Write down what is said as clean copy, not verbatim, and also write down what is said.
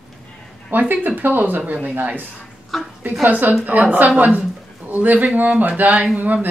Well, I think the pillows are really nice because in someone's living room or dining room,